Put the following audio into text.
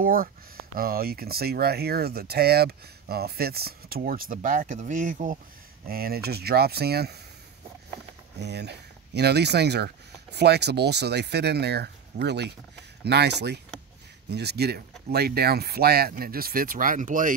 You can see right here the tab fits towards the back of the vehicle, and it just drops in. And you know, these things are flexible, so they fit in there really nicely. You just get it laid down flat and it just fits right in place.